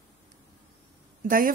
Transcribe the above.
Daję.